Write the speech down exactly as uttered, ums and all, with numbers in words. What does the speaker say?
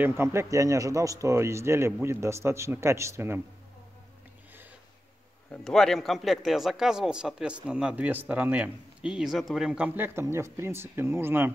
Ремкомплект, я не ожидал, что изделие будет достаточно качественным. Два ремкомплекта я заказывал, соответственно, на две стороны. И из этого ремкомплекта мне, в принципе, нужно